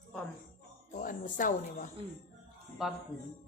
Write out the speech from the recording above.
อ่อม โอ้อันมื้อเช้านี่บ่ อืม อ่อมกึ๋น